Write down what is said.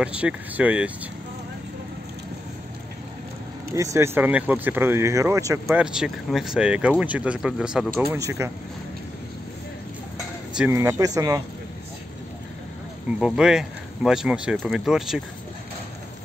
Перчик, все є. І з цієї сторони хлопці продають огірочок, перчик, у них все є. Кавунчик, навіть продають розсаду кавунчика. Ціни написано. Боби, бачимо все, є помідорчик.